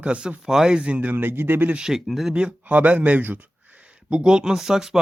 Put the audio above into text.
Bankası faiz indirimine gidebilir şeklinde de bir haber mevcut. Bu Goldman Sachs.